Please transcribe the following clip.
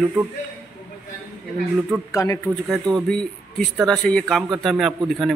Bluetooth connect हो चुका है। तो अभी किस तरह से ये काम करता है मैं आपको दिखाने।